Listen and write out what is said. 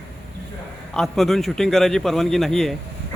आतमधून शूटिंग करायची परवानगी नाही आहे.